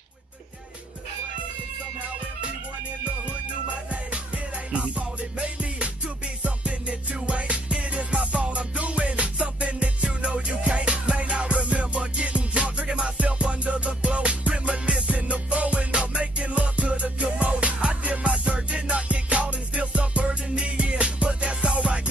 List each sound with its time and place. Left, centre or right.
3.9 s music: right